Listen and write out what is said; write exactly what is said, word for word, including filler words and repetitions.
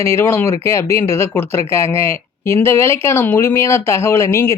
நிறுவனம் இருக்குது அப்படின்றத கொடுத்துருக்காங்க. இந்த வேலைக்கான முழுமையான தகவலை நீங்கள்.